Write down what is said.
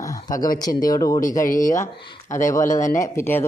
ഭഗവത് ചിന്തയോടുകൂടി കഴിയുക. അതേപോലെ തന്നെ പിറ്റേ.